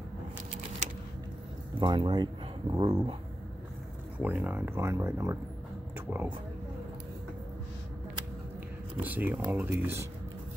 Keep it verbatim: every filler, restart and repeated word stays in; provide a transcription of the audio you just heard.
Divine Right, Grew, forty-nine, Divine Right number twelve. You see all of these.